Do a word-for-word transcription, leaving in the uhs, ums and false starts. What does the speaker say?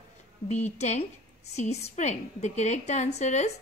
B. Tank, C. Spring. The correct answer is